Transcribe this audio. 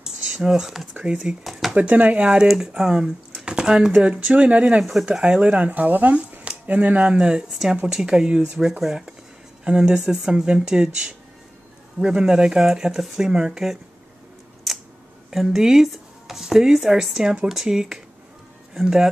Oh, that's crazy. But then I added, on the Julie Nutting, I put the eyelet on all of them. And then on the Stampotique, I used rickrack. And then this is some vintage ribbon that I got at the flea market. And these are Stampotique, and